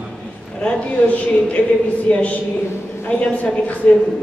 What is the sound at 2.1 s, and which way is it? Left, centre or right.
Speech, left.